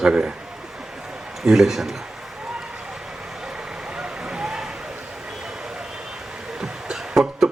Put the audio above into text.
सगळ्या इलेक्शनला. फक्त.